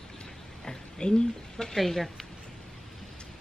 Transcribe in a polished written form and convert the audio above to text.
À, đây đi. Lucky kìa.